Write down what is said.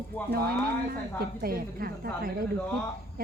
น้อยแม่นมาก78ค่ะ ถ้าใครได้ดูคลิป